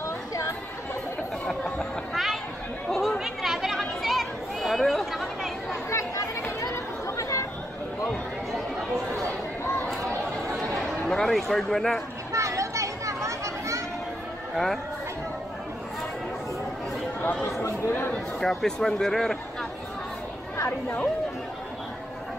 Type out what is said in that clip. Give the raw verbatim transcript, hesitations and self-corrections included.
Hi! May driver na kami, sir. Ano? Na kami tayo. Naka-record mo na. Follow tayo na ako. Kami na. Ha? Capiz Wanderer. Capiz Wanderer. Ari na.